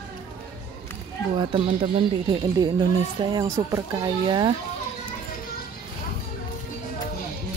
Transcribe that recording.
Buat teman-teman di Indonesia yang super kaya.